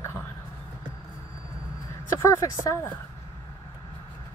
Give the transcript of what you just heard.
On him. It's a perfect setup.